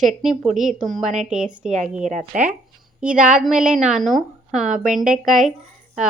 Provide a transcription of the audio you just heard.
ಚಟ್ನಿ ಪುಡಿ ತುಂಬಾ ಟೇಸ್ಟಿಯಾಗಿ ಇರತ್ತೆ. ಇದಾದಮೇಲೆ ನಾನು ಬೆಂಡೆಕಾಯಿ.